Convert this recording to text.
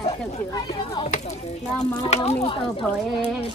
南无阿弥陀佛。